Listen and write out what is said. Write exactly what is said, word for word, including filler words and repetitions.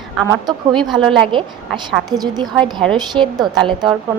আমার তো খুবই ভালো লাগে। আর সাথে যদি হয় ঢ্যাঁড়স সেদ্ধ, তাহলে তো আর কোনো।